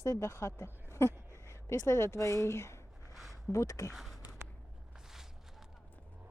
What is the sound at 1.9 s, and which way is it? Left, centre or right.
Speech, left.